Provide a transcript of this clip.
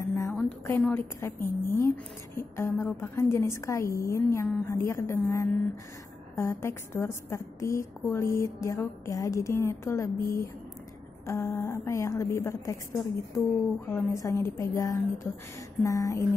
Nah, untuk kain woli crepe ini merupakan jenis kain yang hadir dengan tekstur seperti kulit jeruk ya. Jadi ini tuh lebih lebih bertekstur gitu kalau misalnya dipegang gitu. Nah, ini